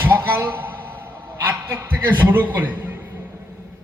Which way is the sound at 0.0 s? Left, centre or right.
Right.